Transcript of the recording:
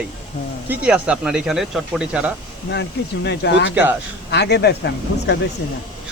কি কি আছে আপনার এখানে চটপটি ছাড়া? না, আর কিছু নাই তো। ফুচকা? আগে বেচতাম, ফুচকা বেচি না।